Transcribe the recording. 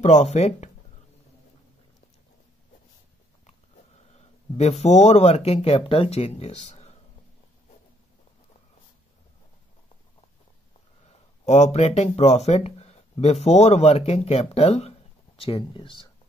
Profit before working capital changes, operating profit before working capital changes.